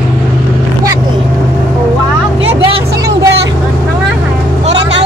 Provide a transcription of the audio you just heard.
Kuat kuwi. Kuat. Piye, Mbah? Seneng, Mbah? Setengah. Ora tau.